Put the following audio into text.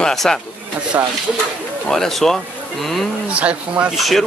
Assado? Assado. Olha só. Sai fumaça. Que cheiro.